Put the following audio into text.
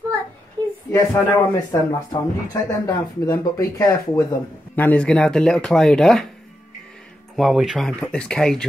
Yes, I know I missed them last time. You take them down from me then, but be careful with them. Nanny's going to have the little Clodagh while we try and put this cage